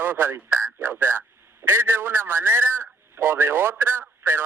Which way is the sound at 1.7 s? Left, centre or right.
Right.